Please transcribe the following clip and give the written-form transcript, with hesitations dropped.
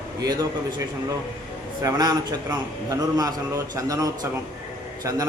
ఏదో ఒక విశేషంలో శ్రవణ నక్షత్రం ధనుర్మాసంలో చందనోత్సవం, చందన.